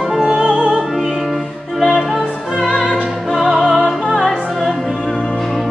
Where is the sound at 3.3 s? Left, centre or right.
Centre.